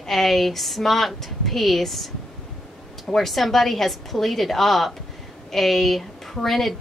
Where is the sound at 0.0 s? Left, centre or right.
Centre.